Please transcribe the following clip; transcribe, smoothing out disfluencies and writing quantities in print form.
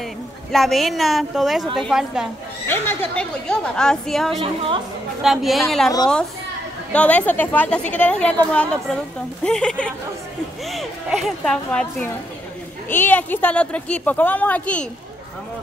La avena, todo eso te falta. Es más, yo tengo yo, va. Así es, así. También el arroz. Todo eso te falta, así que tienes que ir acomodando productos. Está fácil. Y aquí está el otro equipo. ¿Cómo vamos aquí?